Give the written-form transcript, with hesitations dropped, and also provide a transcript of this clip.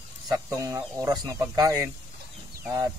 Saktong oras ng pagkain at